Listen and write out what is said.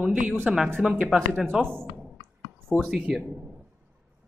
Only use a maximum capacitance of 4C here.